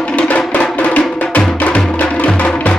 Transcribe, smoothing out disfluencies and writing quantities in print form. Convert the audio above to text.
(no speech)